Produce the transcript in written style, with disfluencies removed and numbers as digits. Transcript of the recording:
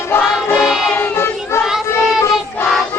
Вареники, спасибі.